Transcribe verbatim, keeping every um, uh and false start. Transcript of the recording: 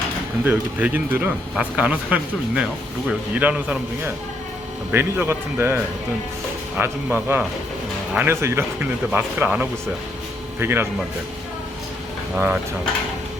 근데 여기 백인들은 마스크 안 한 사람이 좀 있네요. 그리고 여기 일하는 사람 중에 매니저 같은데 어떤 아줌마가 어, 안에서 일하고 있는데 마스크를 안 하고 있어요. 백인 아줌마인데. 아, 참.